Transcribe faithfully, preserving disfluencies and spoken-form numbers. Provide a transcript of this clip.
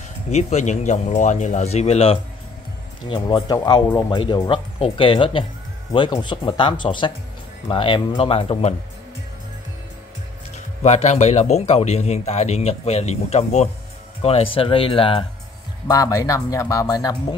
Ghép với những dòng loa như là gi bê lờ, những dòng loa châu Âu, loa Mỹ đều rất ok hết nha. Với công suất mà tám sò sắt mà em nó mang trong mình. Và trang bị là bốn cầu điện, hiện tại điện Nhật về là điện một trăm vôn. Con này series là ba bảy năm nha, ba bảy năm bốn.